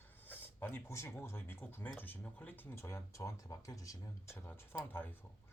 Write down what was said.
많이 보시고 저희 믿고 구매해 주시면 퀄리티는 저한테 맡겨주시면 제가 최선을 다해서.